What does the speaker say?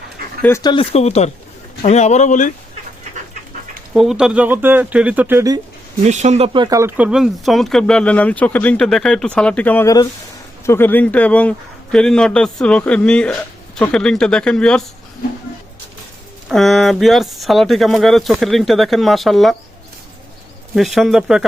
Stylish কবুতর। আমি আবারও বলি, কবুতর জগতে টেডি তো টেডি, নিঃসন্দেহে আপনারা কালেক্ট করবেন। চমৎকার ব্লাড লাইন। আমি চোখের রিংটা দেখাই একটু, সালাটি কামাগারের চোখের রিংটা এবং টেডি নটার চোখের রিংটা দেখেন বিয়ার্স। বিয়ার্স, সালাটি কামাগারের চোখের রিংটা দেখেন, মাশাল্লাহ, নিঃসন্দেহে আপনারা।